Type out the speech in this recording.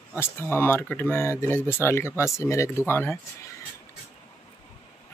Asthawan market में दिनेश बसराल के पास ये मेरा एक दुकान है।